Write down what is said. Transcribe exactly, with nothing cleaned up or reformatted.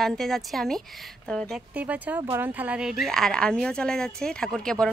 আনতে যাচ্ছি আমি। তো দেখতেই পাচ্ছ বরণ থালা রেডি, আর আমিও চলে যাচ্ছি ঠাকুরকে বরণ।